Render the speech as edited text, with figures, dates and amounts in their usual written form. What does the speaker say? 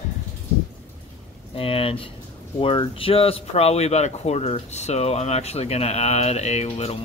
And we're just probably about a quarter, so I'm actually gonna add a little